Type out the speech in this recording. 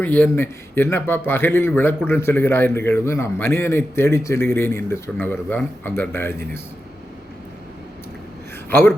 என்னப்பா பகலில் விளக்குடன் செல்கிறாய் என்று கேள்வி, நான் மனிதனை தேடிச் செல்கிறேன் என்று சொன்னவர் தான் அந்த டயாஜினிஸ். அவர்.